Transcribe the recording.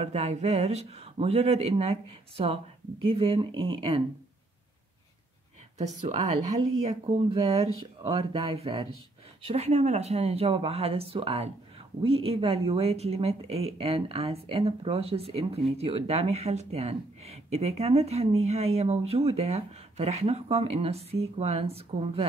Diverge، مجرد انك so given an. فالسؤال هل هي converge or diverge؟ شو رح نعمل عشان نجاوب على هذا السؤال؟ We evaluate limit an as n approaches infinity. قدامي حالتين، إذا كانت هالنهاية موجودة فرح نحكم إنه ال sequence converge.